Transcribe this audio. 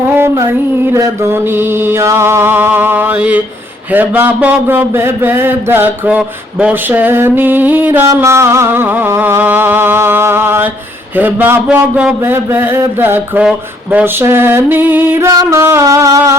নাই রে দুনিয়ায়। হে বাবা গো ভেবে দেখো বসে নিরালায়, হে বাবা গো ভেবে দেখো বসে নিরালায়।